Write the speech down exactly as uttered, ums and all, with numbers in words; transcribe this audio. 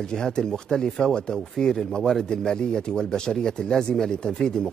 الجهات المختلفة وتوفير الموارد المالية والبشرية اللازمة لتنفيذ.